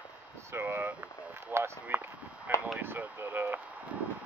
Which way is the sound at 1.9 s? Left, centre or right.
Right.